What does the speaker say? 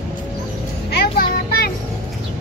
Ayo balapan.